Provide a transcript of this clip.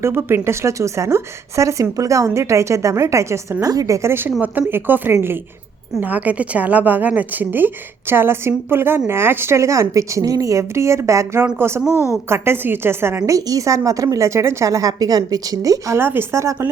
YouTube పింట్రెస్ట్లో చూశాను. సరే సింపుల్గా ఉంది, ట్రై చేద్దామని ట్రై చేస్తున్నా. ఈ డెకరేషన్ మొత్తం ఎకో ఫ్రెండ్లీ. నాకైతే చాలా బాగా నచ్చింది. చాలా సింపుల్గా న్యాచురల్గా అనిపించింది. నేను every year background కోసము కర్టెన్స్ యూజ్ చేస్తానండి. ఈసారి మాత్రం ఇలా చేయడం చాలా హ్యాపీగా అనిపించింది. అలా విస్తారాకుల్ని.